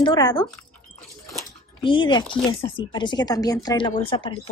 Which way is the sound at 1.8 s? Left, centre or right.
Centre.